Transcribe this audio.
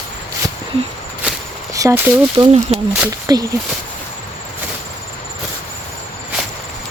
Xa tiêu bố nó lại mà cái kỳ đi.